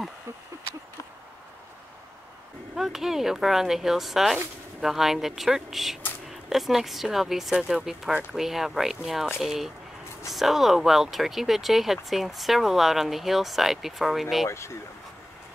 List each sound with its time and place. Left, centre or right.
2.7 s speech: centre
14.5 s speech: left